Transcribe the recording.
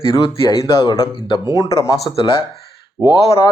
25வது வருடம் இந்த 3.5 மாசத்துல ஓவரால்.